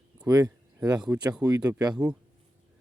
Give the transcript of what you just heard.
Kły, rachu, ciachu i do piachu.